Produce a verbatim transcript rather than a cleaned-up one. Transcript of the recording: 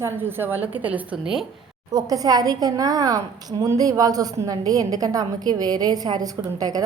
Channel చూసే వాళ్ళకి తెలుస్తుంది. ఒక్క శారీ కన్నా ముందే ఇవ్వాల్సి వస్తుందండి, ఎందుకంటే అమ్మకి వేరే శారీస్ కూడా ఉంటాయి కదా.